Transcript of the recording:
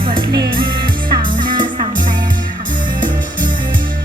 บทเพลงสาวนาสาวแตงค่ะ